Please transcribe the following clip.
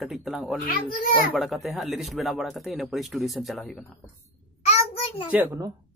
ᱠᱟᱹᱴᱤᱡ ᱛᱟᱞᱟᱝ ᱚᱞ ᱵᱟᱲᱟ ᱠᱟᱛᱮ ᱦᱟᱸᱜ, ᱞᱤᱨᱤᱠᱥ ᱵᱮᱱᱟᱣ ᱵᱟᱲᱟ ᱠᱟᱛᱮ ᱤᱱᱟᱹ ᱯᱚᱨᱮ ᱥᱴᱩᱰᱤᱭᱳ ᱥᱮᱱ ᱪᱟᱞᱟᱣ ᱦᱩᱭᱩᱜ ᱠᱟᱱᱟ ᱦᱟᱸᱜ᱾ ᱪᱮᱫ ᱠᱳᱱᱳ?